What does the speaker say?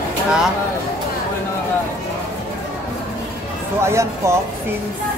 Ha? So ayan po, since